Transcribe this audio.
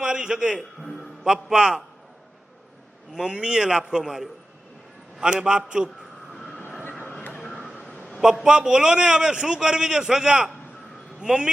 મારી શકે? પપ્પા, મમ્મીએ લાફો માર્યો અને બાપ ચૂપ. પપ્પા, બોલો ને, હવે શું કરવી છે સજા? મમ્મી.